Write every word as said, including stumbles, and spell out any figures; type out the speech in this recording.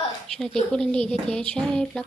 Cho chị cô lên lì thế chế sẽ.